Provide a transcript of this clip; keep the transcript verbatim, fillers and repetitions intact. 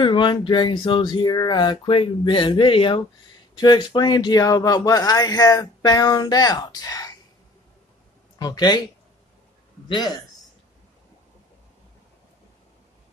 Everyone, Dragon Souls here. A uh, quick video to explain to y'all about what I have found out. Okay? This.